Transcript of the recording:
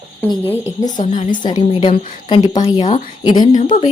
நீங்கள் என்ன சொன்னாலும் சரி மேடம், கண்டிப்பாக ஐயா இதை நம்பவே.